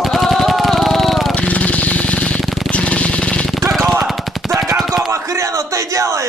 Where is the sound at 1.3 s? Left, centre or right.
Left.